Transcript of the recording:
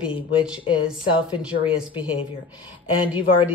which is self-injurious behavior. And you've already